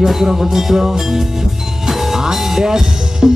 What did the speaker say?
Turangga Muda Andes.